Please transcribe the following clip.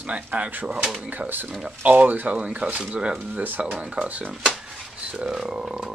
My actual Halloween costume. I got all these Halloween costumes. I have this Halloween costume. So.